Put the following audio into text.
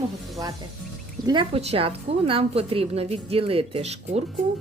Готувати. Для початку нам потрібно відділити шкурку.